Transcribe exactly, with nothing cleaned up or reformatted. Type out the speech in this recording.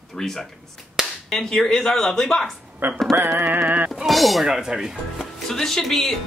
Three seconds. And here is our lovely box. Oh my god, it's heavy. So this should be